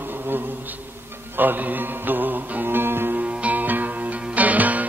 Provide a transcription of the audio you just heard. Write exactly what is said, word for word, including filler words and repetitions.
Ali dost.